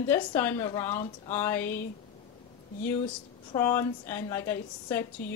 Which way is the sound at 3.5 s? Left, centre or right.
Centre.